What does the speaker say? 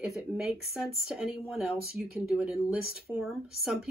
If it makes sense to anyone else, you can do it in list form. Some